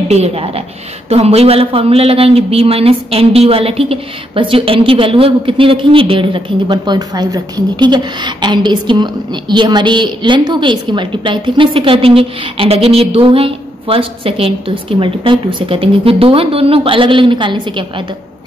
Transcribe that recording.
1.5 आ रहा है। तो हम वही वाला फॉर्मूला लगाएंगे B minus ND वाला, ठीक है। बस जो एन की वैल्यू है वो कितनी रखेंगे, 1.5 रखेंगे, 1.5 रखेंगे, ठीक है। एंड इसकी ये हमारी लेंथ हो गई, इसकी मल्टीप्लाई थिकनेस से कर देंगे। एंड अगेन ये दो है, फर्स्ट सेकेंड, तो इसकी मल्टीप्लाई 2 से कर देंगे, क्योंकि दो हैं, दोनों को अलग अलग निकालने से क्या फायदा।